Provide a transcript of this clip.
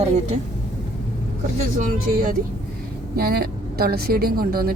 പറഞ്ഞിട്ട് കുറച്ച് സൂം ചെയ്യാതെ ഞാൻ തുളസിയുടെയും കൊണ്ടുവന്നിട്ടുണ്ട്.